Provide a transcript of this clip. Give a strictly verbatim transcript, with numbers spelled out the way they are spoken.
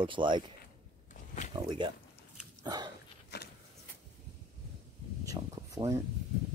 Looks like. Oh, we got a chunk of flint.